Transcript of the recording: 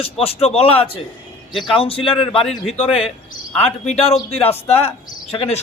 স্পষ্ট বলা আছে যে কাউন্সিলরের বাড়ির ভিতরে 8 মিটার অবধি রাস্তা, সেখানে।